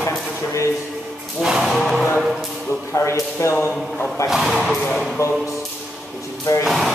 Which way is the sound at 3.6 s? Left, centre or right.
Left.